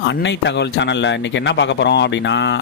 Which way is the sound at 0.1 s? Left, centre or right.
Left.